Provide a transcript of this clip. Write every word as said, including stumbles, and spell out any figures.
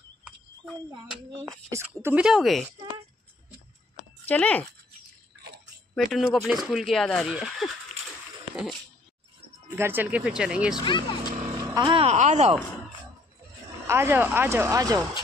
इस तुम भी जाओगे? चलें? मेरे टुन्नू को अपने स्कूल की याद आ रही है। घर चल के फिर चलेंगे स्कूल। हाँ आ जाओ आ जाओ आ जाओ आ जाओ।